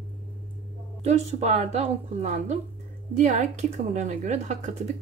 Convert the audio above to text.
4 su bardağı un kullandım. Diğer kek hamurlarına göre daha katı bir